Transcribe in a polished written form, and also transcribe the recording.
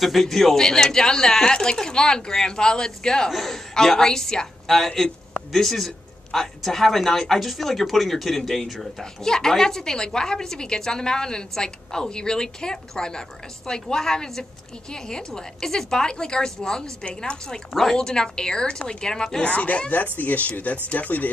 The big deal, man. Been there, done that. Like, come on, Grandpa, let's go. I'll race ya. To have a nine, I just feel like you're putting your kid in danger at that point. right? Yeah, and that's the thing. Like, what happens if he gets on the mountain and it's like, oh, he really can't climb Everest? Like, what happens if he can't handle it? Is his body, like, are his lungs big enough to, like, hold enough air to, like, get him up the mountain? See, that's the issue. That's definitely the